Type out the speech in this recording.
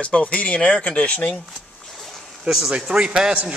It's both heating and air conditioning. This is a 3-passenger.